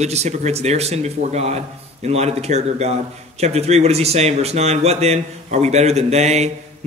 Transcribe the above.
Religious hypocrites, their sin before God in light of the character of God. Chapter 3, what does he say in verse 9? What then? Are we better than they?